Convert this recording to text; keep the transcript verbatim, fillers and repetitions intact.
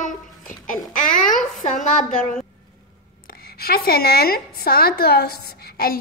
الآن سندرس. حسنا، سندرس.